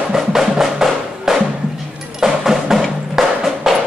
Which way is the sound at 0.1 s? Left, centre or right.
Centre.